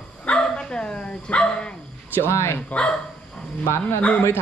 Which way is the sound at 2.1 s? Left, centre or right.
Left.